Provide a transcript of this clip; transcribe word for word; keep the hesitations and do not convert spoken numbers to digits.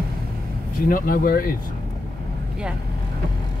Do you not know where it is? Yeah.